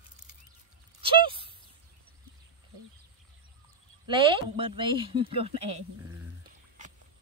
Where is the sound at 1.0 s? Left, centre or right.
Centre.